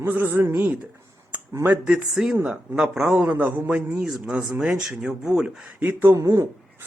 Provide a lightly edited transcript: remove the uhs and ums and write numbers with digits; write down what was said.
Тому зрозумійте, медицина направлена на гуманізм, на зменшення болю. І тому